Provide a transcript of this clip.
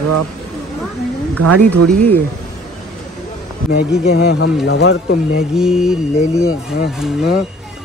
आप गाड़ी थोड़ी है। मैगी के हैं हम लवर, तो मैगी ले लिए हैं हमने।